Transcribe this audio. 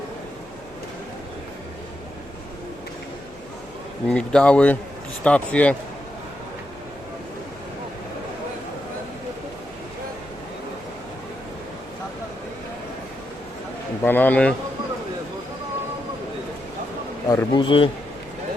Migdały, pistacje. Banany, arbuzy.